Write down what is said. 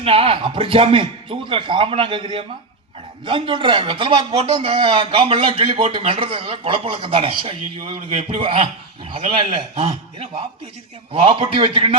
அப்புறம் சாமி தூக்கத்துல காமனா கேக்குறியாமா? அதான் சொல்றேன், வெத்தலை பாக்கு போட்டு அந்த காம்பெல்லாம் கிள்ளி போட்டு மெல்றது எல்லாம் குழப்பழக்கம் தானே. ஐயோ, இவனுக்கு எப்படி? அதெல்லாம் இல்ல, என்ன வாப்புட்டி வச்சிருக்கேன். வாப்புட்டி வச்சுக்கினா.